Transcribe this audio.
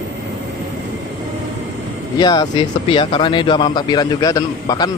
Iya sih sepi ya, karena ini udah malam takbiran juga dan bahkan